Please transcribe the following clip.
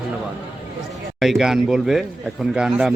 ধন্যবাদ। গান বলবে এখন গানটা।